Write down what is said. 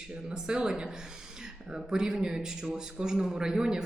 Населення, порівнюють, що ось в кожному районі.